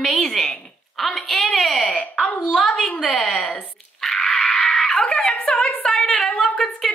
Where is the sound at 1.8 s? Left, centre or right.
Left.